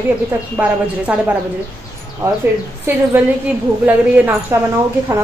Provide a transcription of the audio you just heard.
अभी तक 12 बज रहे, 12:30 बज रहे। और फिर बोले कि भूख लग रही है, नाश्ता बनाओ कि खाना।